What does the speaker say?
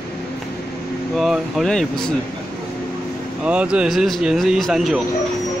好像也不是。然后这里也是139。